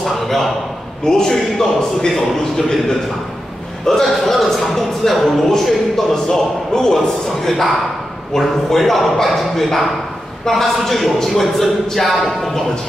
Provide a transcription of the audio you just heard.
长，有没有？螺旋运动，我是不是可以走的路径就变得更长？而在同样的长度之内，我螺旋运动的时候，如果我的磁场越大，我围绕的半径越大，那它是不是就有机会增加我碰撞的几